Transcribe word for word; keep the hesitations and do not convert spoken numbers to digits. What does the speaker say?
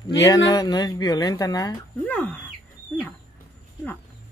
¿Y ella no, no es violenta nada? No, no, no.